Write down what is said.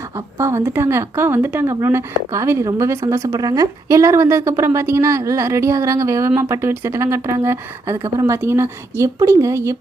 அப்பா வந்துட்டாங்க, அக்கா வந்துட்டாங்க அப்படின்னு காவேரி ரொம்பவே சந்தோஷப்படுறாங்க. எல்லாரும் வந்ததுக்கப்புறம் பார்த்தீங்கன்னா எல்லாம் ரெடி ஆகுறாங்க. வேகமாக பட்டு வேட்டி சட்டெல்லாம் கட்டுறாங்க. அதுக்கப்புறம் பார்த்தீங்கன்னா எப்படிங்க